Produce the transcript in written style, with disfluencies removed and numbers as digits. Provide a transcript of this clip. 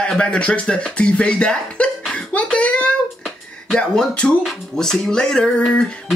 bag of tricks to evade that. What the hell? Yeah, 1, 2. We'll see you later.